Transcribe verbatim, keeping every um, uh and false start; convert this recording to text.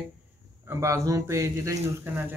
बाजुओं पे, जिधर यूज़ करना चाहें।